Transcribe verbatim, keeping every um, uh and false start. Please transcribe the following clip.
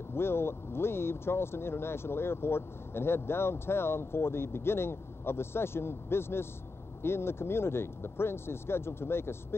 Will leave Charleston International Airport and head downtown for the beginning of the session, Business in the Community. The Prince is scheduled to make a speech.